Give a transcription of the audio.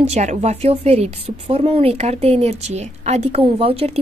Financiar va fi oferit sub forma unei card de energie, adică un voucher.